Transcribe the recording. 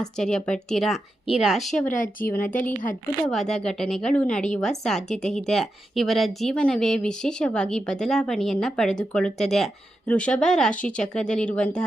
ಆಶ್ಚರ್ಯಪಡ್ತೀರಾ. ಈ ರಾಶಿಯವರ ಜೀವನದಲ್ಲಿ ಅದ್ಭುತವಾದ ಘಟನೆಗಳು ನಡೆಯುವ ಸಾಧ್ಯತೆ ಇದೆ. ಇವರ ಜೀವನವೇ ವಿಶೇಷವಾಗಿ ಬದಲಾವಣೆಯನ್ನು ಪಡೆದುಕೊಳ್ಳುತ್ತದೆ. ವೃಷಭ ರಾಶಿ ಚಕ್ರದಲ್ಲಿರುವಂತಹ.